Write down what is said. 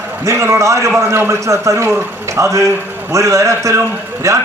നിങ്ങളോട് ആര് പറഞ്ഞു മിസ്റ്റർ തരൂർ? അത് ഒരു തരത്തിലും.